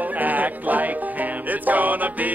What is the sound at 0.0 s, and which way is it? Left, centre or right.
Music, right.